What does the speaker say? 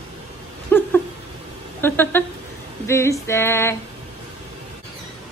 Buse.